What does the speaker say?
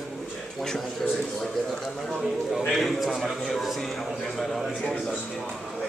29 carries, you like getting it that much? Anytime I can help the team, no matter how many carries I get.